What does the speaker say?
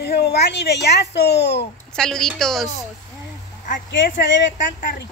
Giovanni Bellazo. Saluditos. ¿A qué se debe tanta riqueza?